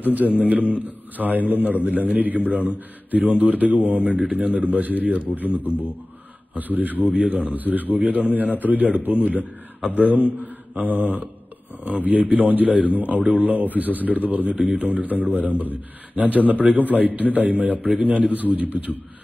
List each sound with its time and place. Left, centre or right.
0.0 s a man's voice: right
5.7 s speech: left
6.5 s a man's voice: right
9.8 s a man's voice: right
10.4 s mantra: right
11.8 s a man's voice: right